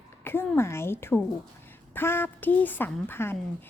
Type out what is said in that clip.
เครื่องหมายถูก ภาพที่สัมพันธ์